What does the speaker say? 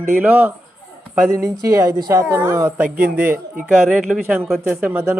మండీలో 10 నుంచి 5% తగ్గింది. ఇక రేట్ల విషయానికి వచ్చేస్తే మదన.